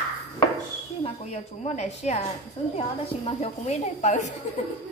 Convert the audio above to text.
Nhưng mà cô giờ chúng mà để xe xuống theo đó xin mà hiểu cũng mấy đây bự.